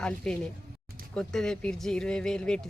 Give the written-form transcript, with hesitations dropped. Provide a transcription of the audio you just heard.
కాలిపోయినాయి. కొత్తదే ఫ్రిడ్జ్ 20,000 పెట్టి.